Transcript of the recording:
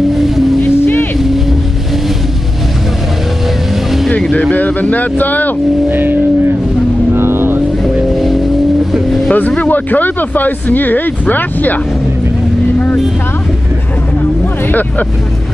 You can do better than that, Dale. Because if it were Cooper facing you, he'd thrash you.